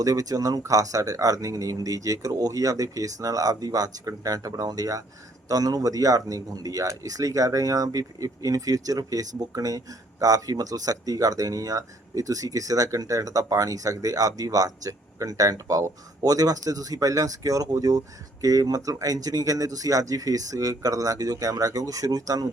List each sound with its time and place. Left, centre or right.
0.0 s speech: right